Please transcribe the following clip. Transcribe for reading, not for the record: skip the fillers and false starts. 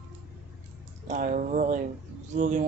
I really, really